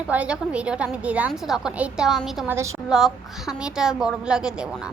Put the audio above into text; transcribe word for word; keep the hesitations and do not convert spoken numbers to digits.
পরে যখন ভিডিওটা আমি দিলাম, তো তখন এইটাও আমি তোমাদের ব্লগ, আমি এটা বড় ব্লগে দেবো না।